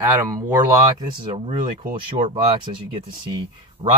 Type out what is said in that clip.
Adam Warlock. This is a really cool short box as you get to see